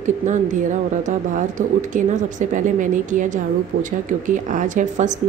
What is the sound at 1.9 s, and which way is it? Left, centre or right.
Speech, right.